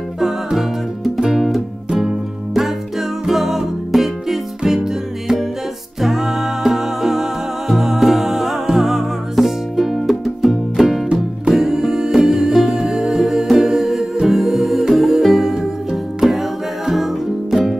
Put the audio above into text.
But after all, it is written in the stars. Ooh, well, well.